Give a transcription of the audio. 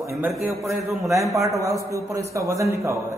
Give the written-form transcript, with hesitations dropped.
Hammer के ऊपर जो मुलायम पार्ट होगा उसके ऊपर इसका वजन लिखा होगा।